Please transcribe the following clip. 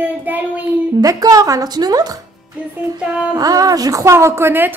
D'Halloween. D'accord, alors tu nous montres? Le fantôme. Ah, je crois reconnaître.